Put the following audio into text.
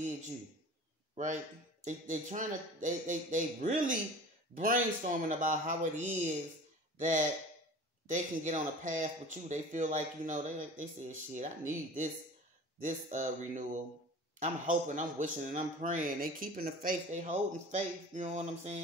Did you, right? They trying to, they really brainstorming about how it is that they can get on a path with you. They feel like, you know, they said, shit, I need this renewal. I'm hoping, I'm wishing, and I'm praying. They keeping the faith. They holding faith. You know what I'm saying?